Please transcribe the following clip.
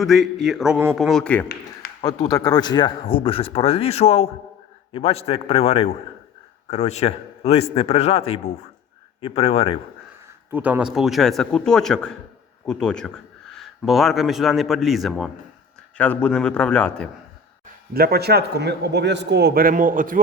Люди і робимо помилки. От тут, коротше, я губи щось порозвішував. І бачите, як приварив. Коротше, лист не прижатий був і приварив. Тут у нас виходить куточок. Куточок. Болгарками сюди не підліземо. Зараз будемо виправляти. Для початку ми обов'язково беремо.